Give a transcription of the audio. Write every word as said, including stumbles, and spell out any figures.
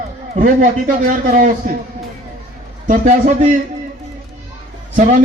रोपवाटिका तयार करावं असते, तर त्यासाठी सरांनी.